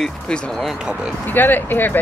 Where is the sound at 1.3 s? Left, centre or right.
Left.